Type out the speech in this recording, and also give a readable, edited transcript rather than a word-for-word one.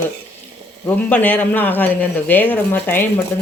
ரொம்ப நேரம்லாம் ஆகாதுங்க. இந்த வேகிற டைம் மட்டும்.